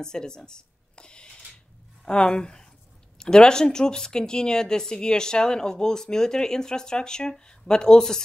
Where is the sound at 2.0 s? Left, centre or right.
Left.